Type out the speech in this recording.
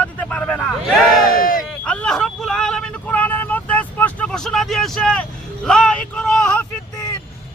দিতে পারবে না। আল্লাহ রাব্বুল আলামিন কোরআনের মধ্যে স্পষ্ট ঘোষণা দিয়েছে, লা ইকরাহা ফিদ্দিন।